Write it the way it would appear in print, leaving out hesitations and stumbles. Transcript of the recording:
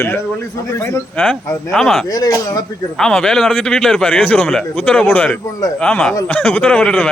ஆமா. வேலைகள் நடப்பிக்கிறது. ஆமா, வேலை நடத்திட்டு வீட்டுல இருப்பாரு, ஏசி ரூம்ல உத்தரவு போடுவாரு. ஆமா, உத்தரவு போட்டுட்டு இருப்பாரு.